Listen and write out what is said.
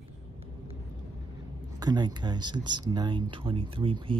Good night, guys. It's 9:23 p.m.